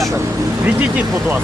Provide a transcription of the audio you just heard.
Відійдіть, будь ласка.